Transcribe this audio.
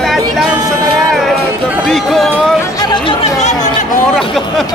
Adlaw sa tanan. The Bicol Mga Oragon.